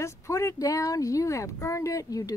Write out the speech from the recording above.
Just put it down. You have earned it. You